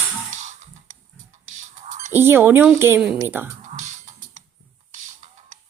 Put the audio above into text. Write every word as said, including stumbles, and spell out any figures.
이게 어려운 게임입니다.